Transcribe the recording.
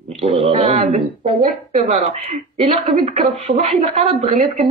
Ur ẓriɣ ara. Ah, d acu ur teḥfiḍ ara. Ilaq mi d-tekkreḍ ṣṣbeḥ, ilaq ara d-teɣliḍ kan.